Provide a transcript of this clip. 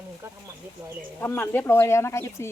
ก็ทำหมันเรียบร้อยแล้ว ทำหมันเรียบร้อยแล้วนะคะ FC.